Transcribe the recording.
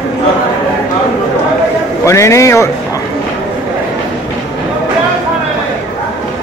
ओ नहीं नहीं।